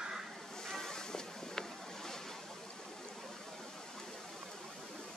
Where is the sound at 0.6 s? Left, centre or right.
Centre.